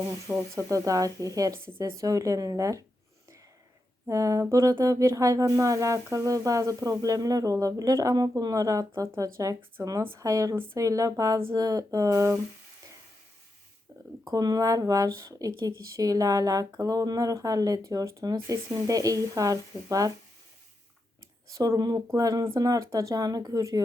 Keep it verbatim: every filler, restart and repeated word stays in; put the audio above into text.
Olmuş olsa da dahi her size söyleniler. Burada bir hayvanla alakalı bazı problemler olabilir ama bunları atlatacaksınız. Hayırlısıyla bazı e, konular var iki kişiyle alakalı. Onları hallediyorsunuz. İsminde İ harfi var. Sorumluluklarınızın artacağını görüyorum.